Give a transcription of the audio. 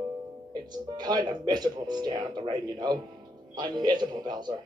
It's kind of miserable to stay out of the rain, you know. I'm miserable, Bowser.